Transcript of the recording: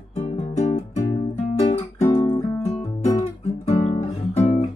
(no speech)